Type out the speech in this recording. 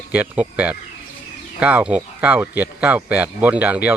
7 6 8 9 6 9 7 9 8 บนอย่างเดียว